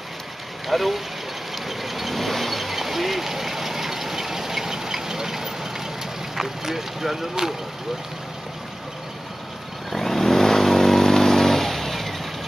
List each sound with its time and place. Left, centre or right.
0.7 s speech: centre
1.5 s a sound: centre
6.3 s speech: centre
9.8 s vehicle: centre